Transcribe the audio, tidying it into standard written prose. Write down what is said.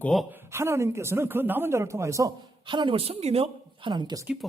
하나님께서는 그 남은 자를 통하여서 하나님을 섬기며 하나님께서 기뻐.